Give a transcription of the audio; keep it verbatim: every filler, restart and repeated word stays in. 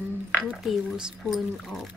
two tablespoons of